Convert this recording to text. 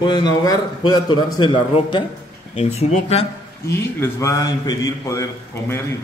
Pueden ahogar, puede atorarse la roca en su boca y les va a impedir poder comer y